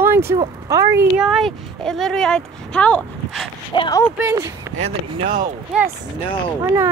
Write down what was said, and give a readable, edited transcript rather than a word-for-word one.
Going to REI. It literally, how it opened. Anthony, no. Yes. No. Why not?